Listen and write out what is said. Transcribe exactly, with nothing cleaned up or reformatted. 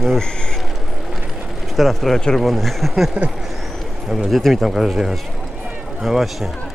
No już, już teraz trochę czerwony. Dobra, gdzie ty mi tam każesz jechać? No właśnie.